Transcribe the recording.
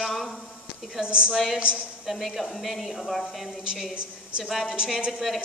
Strong because the slaves that make up many of our family trees survived the transatlantic.